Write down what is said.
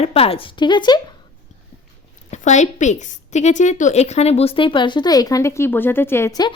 5, ঠিক আছে, 5 পিক্স, ঠিক আছে। তো এখানে বুঝতেই পারছো তো এখানটা কি বোঝাতে চেয়েছে।